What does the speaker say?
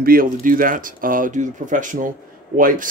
Be able to do that, do the professional wipes.